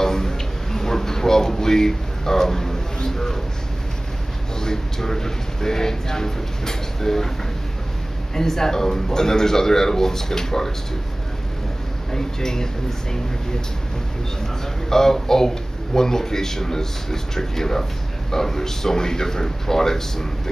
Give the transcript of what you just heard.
We're probably 250 today, 250 today. And is that? And then there's other edible and skin products too. Are you doing it in the same or do you have different locations? Oh, one location is tricky enough. There's so many different products and things.